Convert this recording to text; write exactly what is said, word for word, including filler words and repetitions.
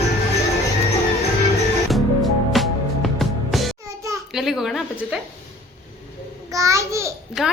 ಎಲ್ಲಿಗೆ ಹೋಗೋಣ ಅಪ್ಪ ಜೊತೆ? ಗಾಡಿ. ಗಾಡಿ.